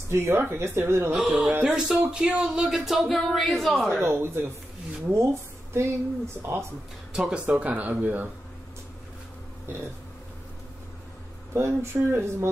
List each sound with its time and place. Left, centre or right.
0.1 s speech: right
1.1 s speech: centre
4.0 s speech: right
7.1 s speech: centre
7.4 s speech: right
11.5 s speech: right